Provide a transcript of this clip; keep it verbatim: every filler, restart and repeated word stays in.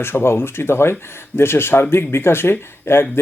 সভা অনুষ্ঠিত হয়। দেশের সার্বিক বিকাশে এক।